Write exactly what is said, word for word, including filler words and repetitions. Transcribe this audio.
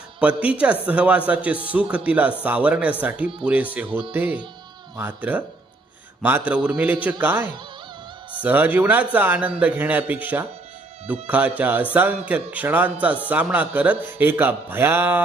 पतीच्या सहवासाचे सुख तिला सावरण्यासाठी पुरेसे होते. मात्र मात्र उर्मिलेचे काय? सहजीवनाचा आनंद घेण्यापेक्षा दुःखाच्या असंख्य क्षणांचा सामना करत एका भया.